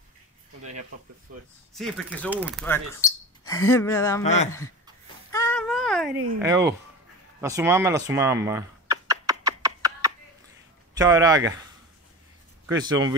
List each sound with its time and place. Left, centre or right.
1.8 s speech: centre
4.2 s speech: centre
5.3 s baby cry: centre
7.3 s a sound: centre
11.0 s speech: centre